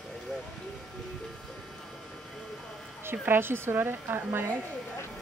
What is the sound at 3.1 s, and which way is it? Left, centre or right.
A woman's voice, right.